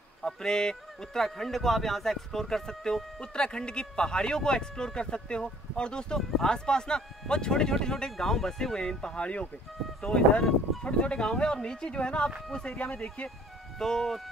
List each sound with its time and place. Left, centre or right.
0.2 s speech: centre
10.1 s speech: centre
10.8 s speech: left